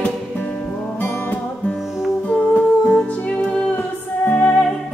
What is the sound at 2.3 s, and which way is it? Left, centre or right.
Music, left.